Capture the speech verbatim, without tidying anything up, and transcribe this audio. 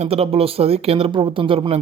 ఎంత డబ్బులు వస్తుంది, కేంద్ర ప్రభుత్వం తరపున.